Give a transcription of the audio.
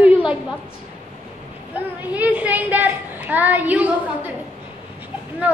Do you like butts? He's saying that you. No.